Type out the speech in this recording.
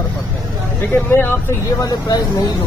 पड़ता है। लेकिन मैं आपसे ये वाले प्राइस नहीं लूँ।